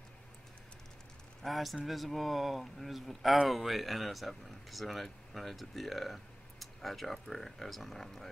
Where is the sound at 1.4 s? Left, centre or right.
Centre.